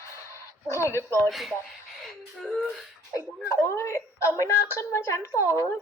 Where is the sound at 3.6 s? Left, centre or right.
Left.